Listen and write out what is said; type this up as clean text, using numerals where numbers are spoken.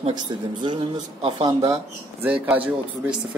İstediğimiz ürünümüz Afanda ZKC 35.